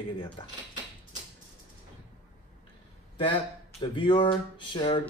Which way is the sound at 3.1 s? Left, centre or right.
Left.